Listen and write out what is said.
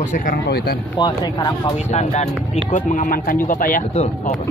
Polsek Karangpawitan. Polsek Karangpawitan dan ikut mengamankan juga Pak ya? Betul.